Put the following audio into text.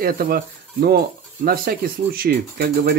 этого, но на всякий случай, как говорится,